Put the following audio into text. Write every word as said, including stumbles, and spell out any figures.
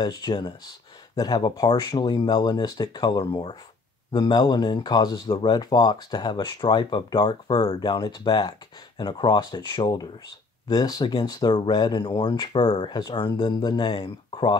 Genus that have a partially melanistic color morph. The melanin causes the red fox to have a stripe of dark fur down its back and across its shoulders. This, against their red and orange fur, has earned them the name cross.